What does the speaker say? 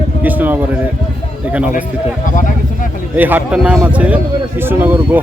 কৃষ্ণনগরের এখানে অবস্থিত। এই হাটটার নাম আছে কৃষ্ণনগর গো।